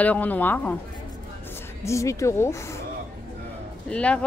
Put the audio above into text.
Alors en noir, 18 euros. La